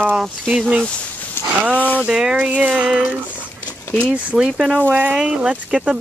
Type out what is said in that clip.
Oh, excuse me. Oh, there he is. He's sleeping away. Let's get the